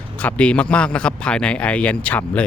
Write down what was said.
ขับดีมากๆนะครับ ภายในแอร์เย็นฉ่ำเลย